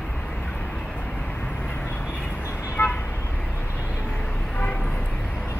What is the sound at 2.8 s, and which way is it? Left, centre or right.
Vehicle, left.